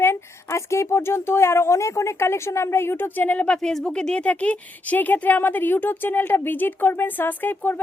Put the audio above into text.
আজকে এই পর্যন্ত। আর অনেক অনেক কালেকশন আমরা ইউটিউব চ্যানেলে বা ফেসবুকে দিয়ে থাকি, সেই ক্ষেত্রে আমাদের ইউটিউব চ্যানেলটা ভিজিট করবেন, সাবস্ক্রাইব করবেন।